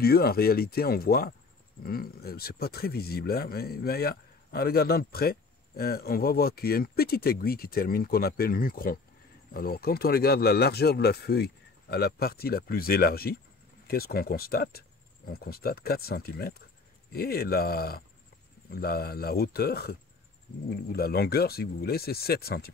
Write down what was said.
En réalité, on voit, c'est pas très visible, hein, mais en regardant de près, on va voir qu'il y a une petite aiguille qui termine qu'on appelle mucron. Alors, quand on regarde la largeur de la feuille à la partie la plus élargie, qu'est-ce qu'on constate? On constate 4 cm et la hauteur, ou la longueur, si vous voulez, c'est 7 cm.